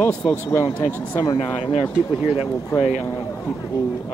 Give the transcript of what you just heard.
Most folks are well-intentioned, some are not, and there are people here that will prey on people who